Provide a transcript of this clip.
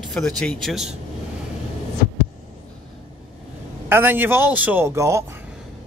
For the teachers. And then you've also got